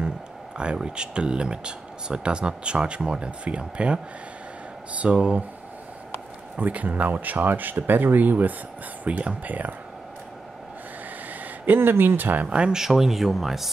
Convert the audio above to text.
I reached the limit. So it does not charge more than 3 ampere. So we can now charge the battery with 3 ampere. In the meantime, I'm showing you my